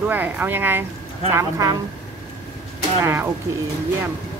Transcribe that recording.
ด้วย เอายังไงสามคำโอเค เยี่ยม